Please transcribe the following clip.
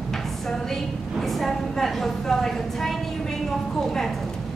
Suddenly, his hand met what felt like a tiny ring of cold metal.